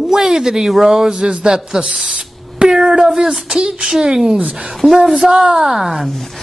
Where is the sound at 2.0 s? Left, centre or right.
Right.